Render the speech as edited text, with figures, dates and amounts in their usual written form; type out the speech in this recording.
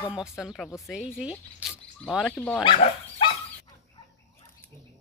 Vou mostrando pra vocês e bora que bora, né?